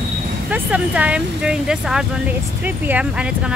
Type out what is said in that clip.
For some time during this hours only, it's 3 p.m. and it's gonna